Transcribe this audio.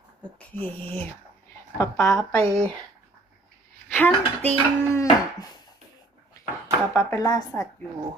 โอเค ป๊าป๊าไป hunting ป๊าป๊าไปล่าสัตว์อยู่